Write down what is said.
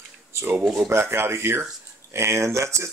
So we'll go back out of here, and that's it.